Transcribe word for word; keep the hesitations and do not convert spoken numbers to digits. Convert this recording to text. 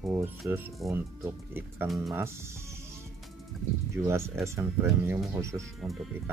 Khusus untuk ikan mas, Juas S M Premium khusus untuk ikan.